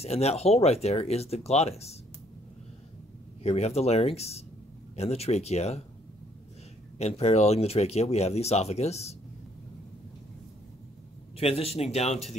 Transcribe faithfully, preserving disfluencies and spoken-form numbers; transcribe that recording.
And that hole right there is the glottis. Here we have the larynx and the trachea. And paralleling the trachea, we have the esophagus. Transitioning down to the